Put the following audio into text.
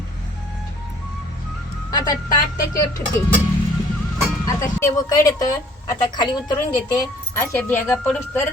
आता ताट त्याच्यावर ठेवते. आता ते उकळत, आता खाली उतरून घेते. अशा भेगा पडूस तर.